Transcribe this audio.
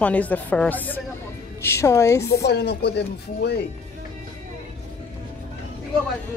One is the first choice.